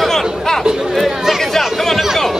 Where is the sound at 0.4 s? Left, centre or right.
Centre.